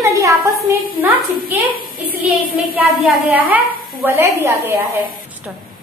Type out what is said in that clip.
नली आपस में ना चिपके इसलिए इसमें क्या दिया गया है, वलय दिया गया है।